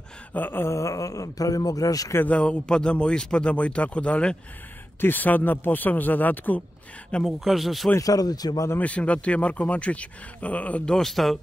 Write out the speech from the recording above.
pravimo greške, da upadamo, ispadamo i tako dalje. Ti sad na posebnom zadatku, ne mogu kažem svojim saradnicima, mada mislim da ti je Marko Mančić dosta.